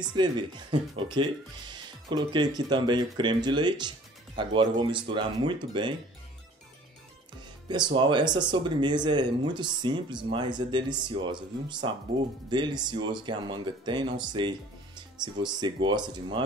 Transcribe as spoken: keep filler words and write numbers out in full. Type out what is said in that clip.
Inscrever, ok? Coloquei aqui também o creme de leite. Agora eu vou misturar muito bem. Pessoal, essa sobremesa é muito simples, mas é deliciosa, viu? Um sabor delicioso que a manga tem. Não sei se você gosta de manga.